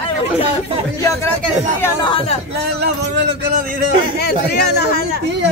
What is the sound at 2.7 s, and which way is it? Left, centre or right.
Speech, right.